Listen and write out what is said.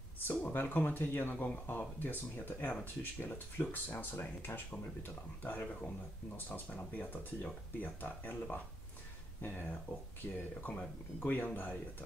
Så, välkommen till en genomgång av det som heter äventyrsspelet Flux än så länge. Kanske kommer det byta namn. Det här är versionen någonstans mellan beta 10 och beta 11. Och jag kommer gå igenom det här i ett